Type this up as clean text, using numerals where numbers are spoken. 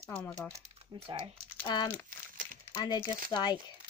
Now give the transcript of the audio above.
Oh my god, I'm sorry. And they're just like